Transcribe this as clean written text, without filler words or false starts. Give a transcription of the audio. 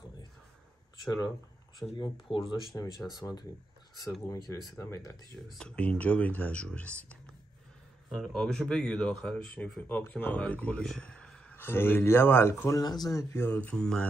کنید. چرا؟ چون دیگه اون پرزاش نمیچسبه. من تو این سومی که رسیدم به نتیجه رسیدم. اینجا به این تجربه رسیدیم. آره، آبشو بگیرید آخرش، آب که نه، الکلش. خیلی هم الکل نزنید پیانوتون.